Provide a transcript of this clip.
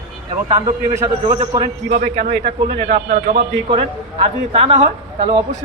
এবং তাণ্ডব টিমের সাথে যোগাযোগ করেন, কিভাবে কেন এটা করলেন এটা আপনারা জবাবদিহি করেন। আর যদি তা না হয় তাহলে অবশ্যই।